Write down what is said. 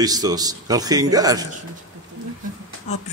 Քրիստոս։ Գլխի ինկար։